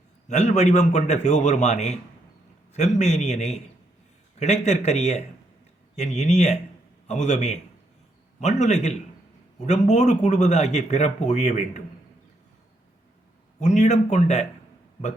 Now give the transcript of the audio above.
நல்வடிவம் கொண்ட சிவபெருமானே, செம்மேனியனே, கிடைத்தற்கரிய என் இனிய அமுதமே, மண்ணுலகில் உடம்போடு கூடுவதாகிய பிறப்பு ஒழிய வேண்டும். உன்னிடம் கொண்ட.